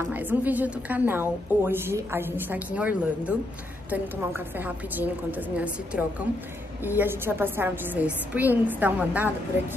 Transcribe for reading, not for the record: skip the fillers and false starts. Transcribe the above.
Mais um vídeo do canal. Hoje a gente tá aqui em Orlando. Tô indo tomar um café rapidinho enquanto as meninas se trocam. E a gente vai passear no Disney Springs, dar uma andada por aqui.